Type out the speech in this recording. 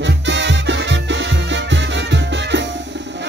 (no speech)